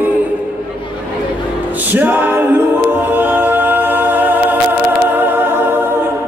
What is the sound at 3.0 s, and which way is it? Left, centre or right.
A capella, right.